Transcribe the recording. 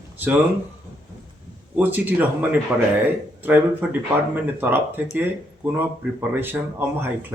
Chwng o chithi rohormani pore Tribal Welfare Department ni torop theke kuno preparation omo hai.